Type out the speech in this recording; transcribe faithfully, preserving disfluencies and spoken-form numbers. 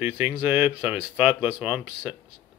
Two things there. Some is F U D, less than one percent.